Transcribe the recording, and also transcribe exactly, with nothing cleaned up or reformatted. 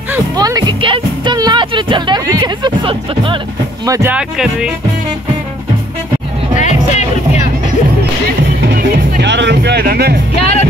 बोल कि कैसे चल नाच रहे चल रहे कैसे ससुराल मजाक कर रही। एक सौ एक रुपया। ग्यारह रुपया है। ग्यारह।